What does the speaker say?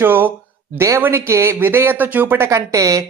దేవునికి విధేయత చూపుట కంటే.